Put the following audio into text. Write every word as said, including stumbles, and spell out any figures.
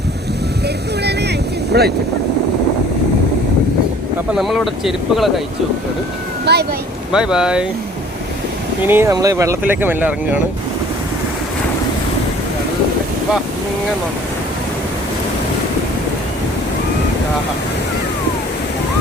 ചെരുപ്പ് ഇവിടെ തന്നെ അഴിച്ചു. ഇവിടെ അയച്ചു. അപ്പം നമ്മളിവിടെ ചെരുപ്പുകളൊക്കെ അയച്ചു വെക്കുകയാണ്. Bye bye. Bye bye. ഇനി നമ്മൾ വെള്ളത്തിലേക്ക് മെല്ലെ ഇറങ്ങുകയാണ്. വാ, ഇങ്ങനെ നോക്കാം. ആഹാ.